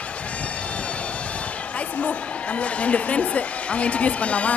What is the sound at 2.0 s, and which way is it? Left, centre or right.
A woman's voice, left.